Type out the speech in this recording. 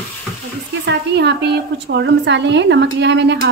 और इसके साथ ही यहाँ पे ये कुछ पाउडर मसाले हैं। नमक लिया है मैंने।